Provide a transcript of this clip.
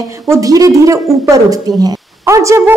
वो धीरे धीरे ऊपर उठती हैं और जब वो